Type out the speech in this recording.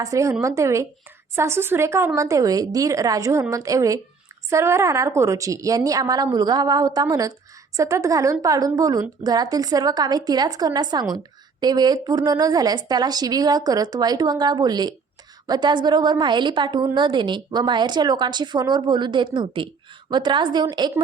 सासरे हनुमंत येवळे, सासू सुरेखा हनुमंत येवळे, दीर राजू हनुमंत येवळे, सर्व राहणार कोरोची यांनी आम्हाला मुलगा हवा होता म्हणत सतत घालून पाडून बोलून घरातील सर्व कामे तिलाच करण्यास सांगून ते वेळेत पूर्ण न झाल्यास त्याला शिवीगाळ करत वाईट वंगाळ बोलले व त्याचबरोबर माहेरी पाठवून न देणे व माहेरच्या लोकांशी फोनवर बोलू देत नव्हते व त्रास देऊन एक.